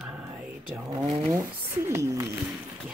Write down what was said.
I don't see.